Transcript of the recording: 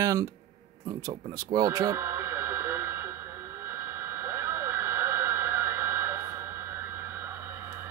And let's open a squelch up.